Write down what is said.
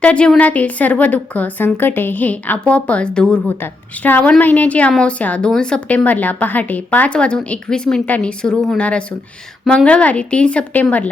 तर जीवनातील सर्व दुःख संकटे हे आपोआपच दूर होतात. श्रावण महिन्याची अमावस्या 2 सप्टेंबरला पहाटे 5 वाजून 21 मिनिटांनी सुरू होणार असून मंगळवारी 3 सप्टेंबरला.